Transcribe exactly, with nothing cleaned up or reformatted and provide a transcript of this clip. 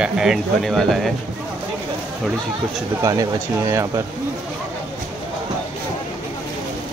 And होने वाला है, थोड़ी सी कुछ दुकानें बची हैं यहाँ पर।